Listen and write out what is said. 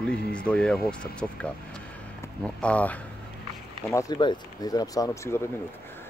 Orlí hnízdo je jeho srdcovka. No a tam má tady být, není to napsáno, přijdu za 5 minut.